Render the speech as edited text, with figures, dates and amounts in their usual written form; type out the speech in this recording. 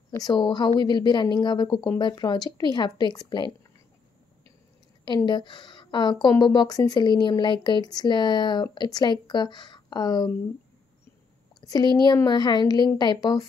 So how we will be running our Cucumber project, we have to explain. And combobox in Selenium, like it's like Selenium handling type of